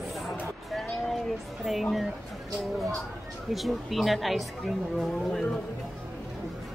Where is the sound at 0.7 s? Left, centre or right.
Centre.